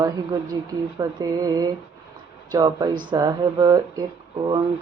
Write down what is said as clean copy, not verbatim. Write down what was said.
वाहिगुरू जी की फतेह। चौपई साहिब। एक ओंकार।